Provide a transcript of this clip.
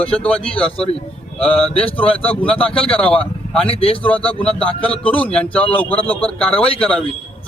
दहशतवादी, सॉरी, देशद्रोहाचा गुन्हा दाखल करावा आणि देशद्रोहाचा गुन्हा दाखल करून यांच्यावर लवकरात लवकर कारवाई करावी.